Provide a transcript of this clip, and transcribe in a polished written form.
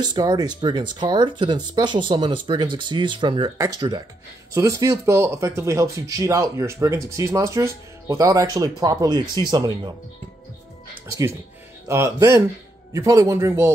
Discard a Sprigguns card to then special summon a Sprigguns Xyz from your extra deck. So this field spell effectively helps you cheat out your Sprigguns Xyz monsters without actually properly Xyz summoning them. Excuse me. Then you're probably wondering, well,